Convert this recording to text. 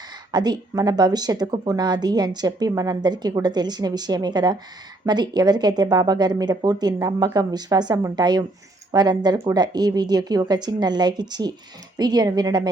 అది మన భవిష్యత్తుకు పునాది అని చెప్పి మనందరికీ కూడా తెలిసిన విషయమే కదా. మరి ఎవరికైతే బాబాగారి మీద పూర్తి నమ్మకం, విశ్వాసం ఉంటాయో వారందరూ కూడా ఈ వీడియోకి ఒక చిన్న లైక్ ఇచ్చి వీడియోను వినడం.